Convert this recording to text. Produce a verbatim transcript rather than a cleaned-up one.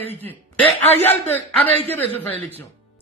Américain. Et Ariel, Américain besoin faire élection.